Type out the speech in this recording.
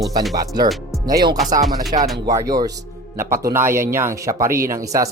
Ni Butler. Ngayon kasama na siya ng Warriors, napatunayan niyang siya pa rin ang isa sa